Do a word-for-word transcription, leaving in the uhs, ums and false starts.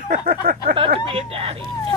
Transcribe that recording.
I'm about to be a daddy.